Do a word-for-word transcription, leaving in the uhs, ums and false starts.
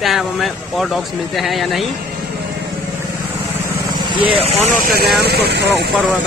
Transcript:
हैं हमें और डॉग्स मिलते हैं या नहीं। ये ऑन रोड चल रहे हैं हम, तो थोड़ा ऊपर हो रहा था।